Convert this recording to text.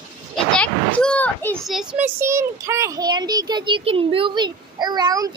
Is this machine kind of handy because you can move it around?